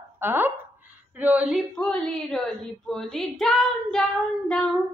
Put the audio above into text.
Up. Roly poly, roly poly, down, down, down.